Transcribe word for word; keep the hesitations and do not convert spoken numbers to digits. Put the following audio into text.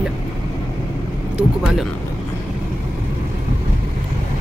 തൂക്കുപാലൊന്നുണ്ട്.